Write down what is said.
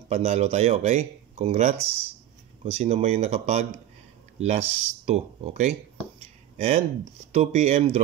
Panalo tayo, okay? Congrats kung sino man yung nakapag last 2, okay? And 2 PM draw.